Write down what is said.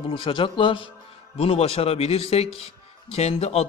Buluşacaklar. Bunu başarabilirsek kendi